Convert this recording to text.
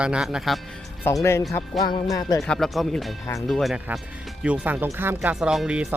ารณะนะครับ2เลนครับกว้างมากๆเลยครับแล้วก็มีหลายทางด้วยนะครับ อยู่ฝั่งตรงข้ามกาสลองรีส